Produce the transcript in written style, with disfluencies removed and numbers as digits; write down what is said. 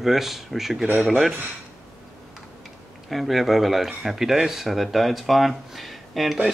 Reverse, we should get overload. And we have overload. Happy days, so that diode's fine. And